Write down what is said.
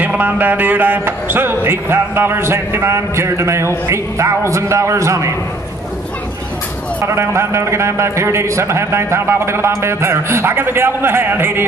So $8,000 and divine carried the mail, $8,000 on it. Down, down, down, down, back here, 87, $9,000 bill bid there. I got the gal in the hand, 80.